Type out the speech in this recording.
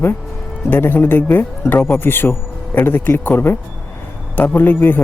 দেন এখানে দেখবে drop up issue, এটাতে ক্লিক করবে। তারপর লিখবে।